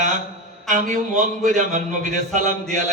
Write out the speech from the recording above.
আমিও মন বইরে আমার নবীরে সালাম দিয়া।